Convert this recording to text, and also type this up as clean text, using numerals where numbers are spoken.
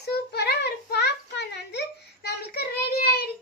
சூப்பரா ஒரு பாப்கார்ன் வந்து நம்மளுக்கு ரெடி ஆயிடுச்சு.